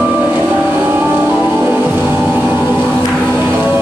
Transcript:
(no speech)